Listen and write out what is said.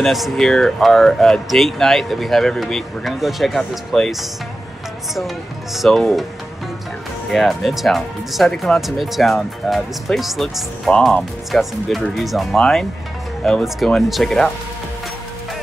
Vanessa here, our date night that we have every week. We're gonna go check out this place. Seoul. Seoul. Midtown. Yeah, Midtown. We decided to come out to Midtown. This place looks bomb. It's got some good reviews online. Let's go in and check it out.